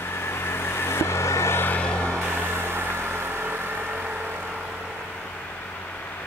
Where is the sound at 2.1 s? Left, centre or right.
Right.